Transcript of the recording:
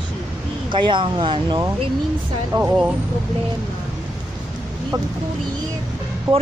Shipping. Kaya nga, no? Eh, minsan, ang nagiging problema, yung courier.